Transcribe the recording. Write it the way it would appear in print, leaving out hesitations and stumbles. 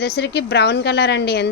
వచ్చేసరికి brown colour అండి.